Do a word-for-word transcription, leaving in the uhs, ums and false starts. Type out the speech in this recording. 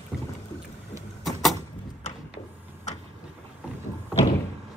(no speech)